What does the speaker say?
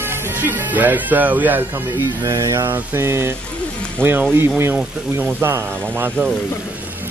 Yes, sir. We gotta come and eat, man. You know what I'm saying? We don't eat, we don't starve on my soul.